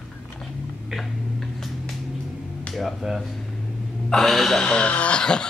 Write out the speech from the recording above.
You're up first. Who's up first?